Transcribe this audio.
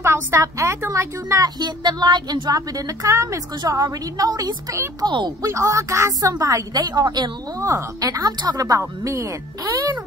About. Stop acting like you not. Hit the like and drop it in the comments, because y'all already know these people. We all got somebody. They are in love. And I'm talking about men and